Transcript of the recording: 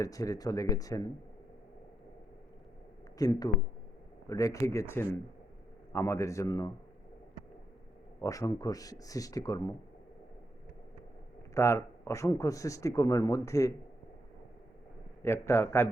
ছেড়ে চলে গেছেন, কিন্তু রেখে গেছেন আমাদের জন্য অসংখ্য সৃষ্টিকর্ম। তার অসংখ্য সৃষ্টিকর্মের মধ্যে একটা কাব্য।